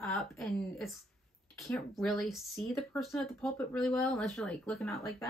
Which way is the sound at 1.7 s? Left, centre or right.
Centre.